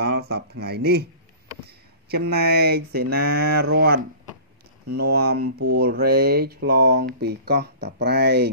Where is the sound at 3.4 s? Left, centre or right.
Right.